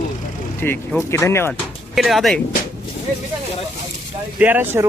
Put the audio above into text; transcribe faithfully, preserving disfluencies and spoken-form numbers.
ठीक, ओके, धन्यवाद. केले दादा हे? तेराशे.